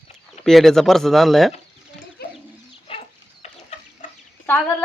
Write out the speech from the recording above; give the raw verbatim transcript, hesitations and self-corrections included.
पेड्याचा प्रसाद आणलाय. सागरला.